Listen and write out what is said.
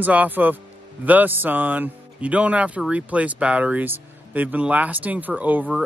Off of the sun. You don't have to replace batteries. They've been lasting for over